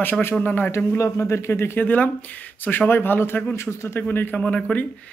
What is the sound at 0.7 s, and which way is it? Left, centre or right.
Speech, left.